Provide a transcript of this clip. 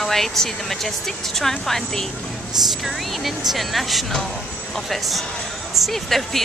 Way to the Majestic to try and find the Screen International office. See if they'll be